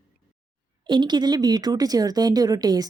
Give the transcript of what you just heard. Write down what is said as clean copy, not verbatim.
എനിക്കിതിൽ ബീട്രൂട്ട് ചേർത്തതിന്റെ ഒരു ടേസ്റ്റ്.